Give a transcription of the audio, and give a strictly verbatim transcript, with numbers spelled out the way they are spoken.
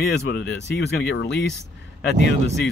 It is what it is. He was gonna get released at the end of the season.